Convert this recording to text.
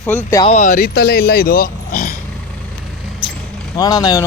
Full ಯಾವ ರೀತಲ್ಲೇ ಇಲ್ಲ ಇದು. ನೋಡೋಣ ಇವನು.